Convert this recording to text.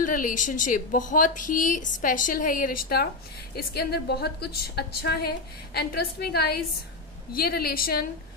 Relationship बहुत ही special है ये रिश्ता, इसके अंदर बहुत कुछ अच्छा है। And trust me guys, ये रिलेशन।